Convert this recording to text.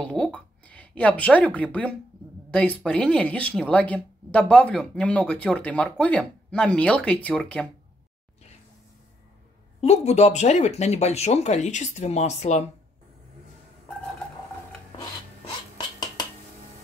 Лук и обжарю грибы до испарения лишней влаги. Добавлю немного тертой моркови на мелкой терке. Лук буду обжаривать на небольшом количестве масла.